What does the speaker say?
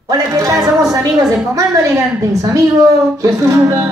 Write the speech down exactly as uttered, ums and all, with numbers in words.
Hola, ¿qué tal? Somos amigos de Comando Elegante, su amigo Jesús Luna.